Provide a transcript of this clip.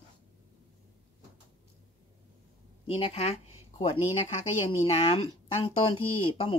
นี่นะคะ ขวดนี้นะคะก็ยังมีน้ำตั้งต้นที่ป้าหมู